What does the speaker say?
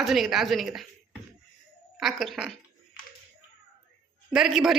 अजून एकदा, अजून एकदा आकर. हां, दर की भरी.